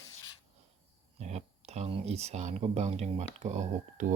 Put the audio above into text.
นะครับ ทางอีสานก็บางจังหวัดก็เอา6ตัว